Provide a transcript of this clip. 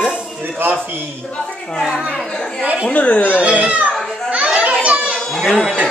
இது காஃபி. இன்னொரு.